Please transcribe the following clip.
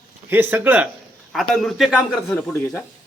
हे सगळं आता नृत्य काम करत असताना फोटो घ्यायचा.